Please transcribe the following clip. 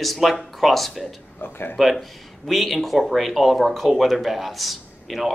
It's like CrossFit. Okay. But we incorporate all of our cold weather baths, you know,